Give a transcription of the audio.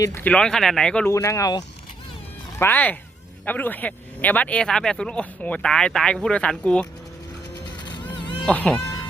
จะร้อนขนาดไหนก็รู้นะเงา ไปแล้วมาดูAirbus A380 โอ้โห ตายตายกับผู้โดยสารกู โอ้โห